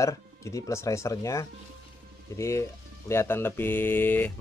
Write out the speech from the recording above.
Jadi plus risernya, jadi kelihatan lebih.